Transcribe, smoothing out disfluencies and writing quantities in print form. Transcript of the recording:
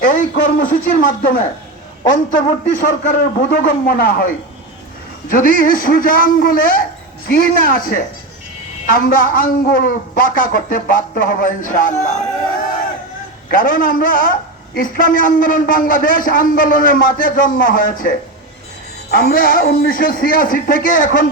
এই কর্মসূচির মাধ্যমে অন্তর্বর্তী সরকারের বোধগম্য না হয়, যদি সোজা আঙ্গুলে ঘি না আসে, আমরা আঙ্গুল বাঁকা করতে বাধ্য হব ইনশাআল্লাহ। কারণ আমরা ইসলামী আন্দোলন বাংলাদেশ আন্দোলনের মাঠে জন্ম হয়েছে। আমরা 1986 থেকে এখন।